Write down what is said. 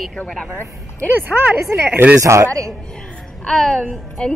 Or whatever. It is hot, isn't it? It is hot. Sweating. And